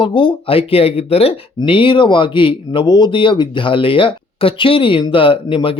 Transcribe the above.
ಮಗು ಆಯ್ಕೆಯಾಗಿದ್ದರೆ ನೇರವಾಗಿ ನವೋದಯ ವಿದ್ಯಾಲಯ ಕಚೇರಿಯಿಂದ ನಿಮಗೆ.